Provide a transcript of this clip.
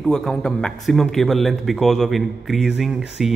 Into account a maximum cable length because of increasing C.